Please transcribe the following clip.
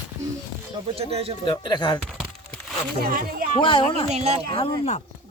এটা খা। খুয়ায় না আলুর না।